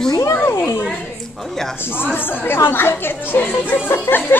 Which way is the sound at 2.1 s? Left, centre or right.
Left.